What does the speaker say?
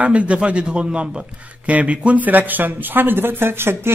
هعمل divided whole number. كان بيكون fraction مش هعمل divide fraction.